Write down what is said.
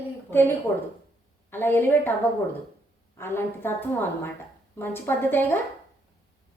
తెలియకూడదు, అలా ఎలివేట్ అవ్వకూడదు. అలాంటి తత్వం అన్నమాట. మంచి పద్ధతేగా.